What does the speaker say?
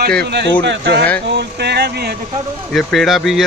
के फूल जो है, फूल पेड़ा भी है, दिखा दो। ये पेड़ा भी है।